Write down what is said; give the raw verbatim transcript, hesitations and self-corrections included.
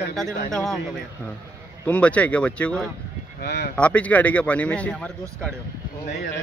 घंटा डेढ़ घंटा हुआ होगा भैया। हाँ, तुम बचाए क्या बच्चे को? आप ही काढ़े क्या पानी में से? नहीं, हमारे दोस्त काढ़े हो। नहीं।